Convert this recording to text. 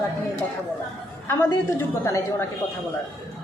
নিয়ে কথা বলা, আমাদের তো যোগ্যতা নেই যে ওনাকে কথা বলার।